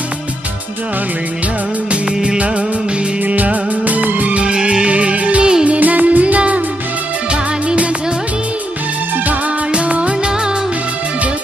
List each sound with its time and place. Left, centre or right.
2.2 s music: right
3.3 s music of bollywood: right
4.4 s music: right
4.8 s music: right
5.4 s music: right
5.7 s music: right
9.7 s music: right